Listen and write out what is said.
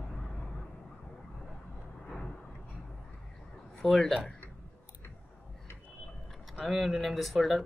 Folder. I'm going to name this folder.